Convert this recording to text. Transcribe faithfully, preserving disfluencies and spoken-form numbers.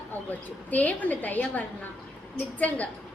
అవ్వచ్చు. దేవుని దయ వలన నిజంగా.